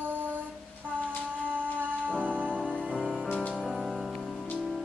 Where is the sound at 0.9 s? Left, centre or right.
Right.